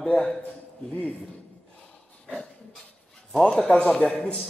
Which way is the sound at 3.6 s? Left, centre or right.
Left.